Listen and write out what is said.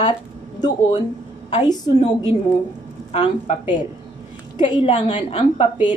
At doon ay sunugin mo ang papel. Kailangan ang papel.